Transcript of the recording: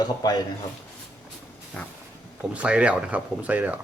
เข้าไปนะครับ ผมใส่แล้วนะครับ ผมใส่แล้ว